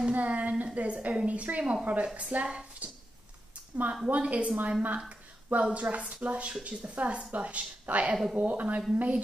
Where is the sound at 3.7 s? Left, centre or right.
Right.